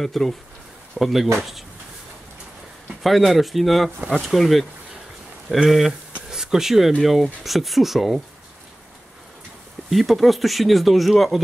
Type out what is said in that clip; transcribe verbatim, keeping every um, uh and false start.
Metrów odległości. Fajna roślina, aczkolwiek e, skosiłem ją przed suszą i po prostu się nie zdążyła od